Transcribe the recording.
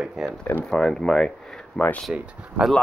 Weekend and find my sheet. I love.